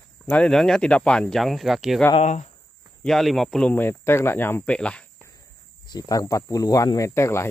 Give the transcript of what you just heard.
Nah, jalannya tidak panjang, kira-kira ya 50 meter nak nyampe lah. Sekitar 40-an meter lah.